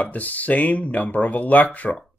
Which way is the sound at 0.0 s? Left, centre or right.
Left.